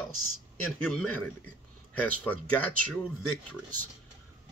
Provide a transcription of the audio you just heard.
Else in humanity has forgot your victories.